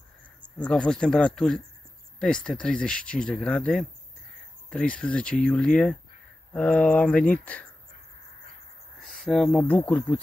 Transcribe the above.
Pentru că au fost temperaturi peste 35 de grade, 13 iulie. Am venit să mă bucur puțin.